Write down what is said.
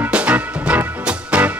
(no speech)